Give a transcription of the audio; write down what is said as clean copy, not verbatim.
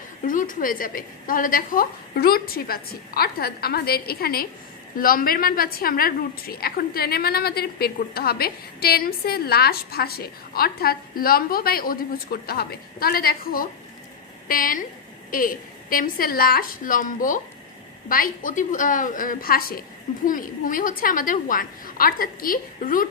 Root হয়ে যাবে। তাহলে দেখো √3 পাচ্ছি, অর্থাৎ আমাদের এখানে লম্বের মান পাচ্ছি আমরা √3। এখন টেনের মান আমাদের বের করতে হবে, টেমসে লাশ ভাসে, অর্থাৎ লম্ব বাই অতিভুজ করতে হবে। তাহলে দেখো টেন এ, টেমসের লাশ লম্ব বাই ভাসে ভূমি, ভূমি হচ্ছে আমাদের 1, অর্থাৎ কি রুট।